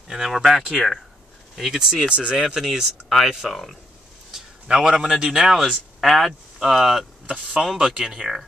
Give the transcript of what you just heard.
And then we're back here. And you can see it says Anthony's iPhone. Now what I'm going to do now is add the phone book in here.